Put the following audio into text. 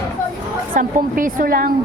10 piso lang.